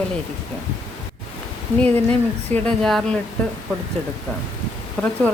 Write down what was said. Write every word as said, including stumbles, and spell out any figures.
ഇരിക്കും. ഇനി ഇതിനെ മിക്സിയുടെ ജാറിലിട്ട് പൊടിച്ചെടുക്കാം. കുറച്ച്.